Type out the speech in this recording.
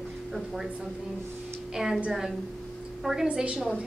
report something. And organizational and